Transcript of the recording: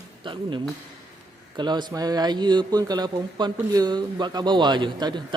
Tak guna. Kalau sembahyang raya pun, kalau perempuan pun dia buat kat bawah je. Tak